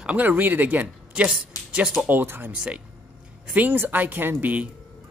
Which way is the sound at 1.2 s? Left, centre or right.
Centre.